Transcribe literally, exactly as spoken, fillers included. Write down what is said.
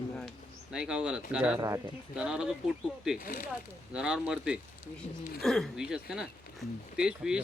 नाही खाऊ घालत, कारण जनावराचं पोट फुगते, जनावर मरते. विष असते ना, तेच विष.